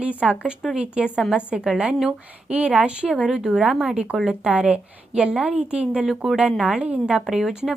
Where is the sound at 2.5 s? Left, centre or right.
Right.